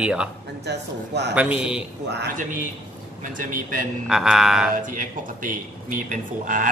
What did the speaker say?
เหรอ มันจะสูงกว่า มันมี Full Art มันจะมีเป็น RR GX ปกติมีเป็น Full Art.